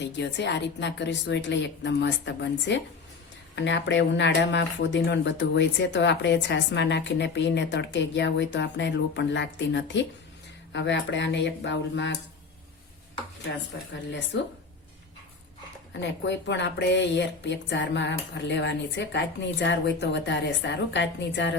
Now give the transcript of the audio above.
થઈ ગયો છે. આ રીતના કરીશું એટલે એકદમ મસ્ત બનશે. અને આપણે ઉનાળામાં ફુદીનો ને બધું હોય છે, તો આપણે છાશમાં નાખીને પીને તડકે ગયા હોય તો આપણે લૂ પણ લાગતી નથી. હવે આપણે આને એક બાઉલમાં ટ્રાન્સફર કરી લેશું અને કોઈ પણ આપણે એર પેક જારમાં ભરી લેવાની છે. કાચની જાર હોય તો વધારે સારું. કાચની જાર.